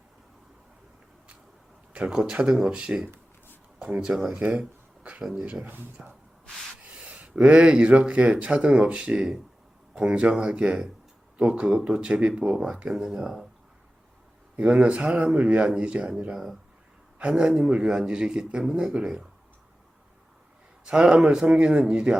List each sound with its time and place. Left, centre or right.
2.0 s speech: centre
3.8 s a sound: right
4.0 s speech: centre
4.4 s speech: centre
6.8 s speech: right; by 13.5 s centre
14.5 s speech: right
16.3 s speech: centre
17.2 s speech: centre
20.8 s speech: centre